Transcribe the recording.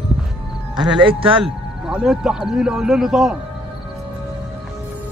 أنا لقيت تلج. عليه التحليل أقول له طبعا.